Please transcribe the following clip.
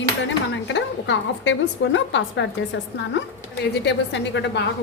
దీంట్లోనే మనం ఇక్కడ ఒక half table spoon పసుపు యాడ్ చేసేస్తున్నాను. వెజిటేబుల్స్ అన్నీ కూడా బాగా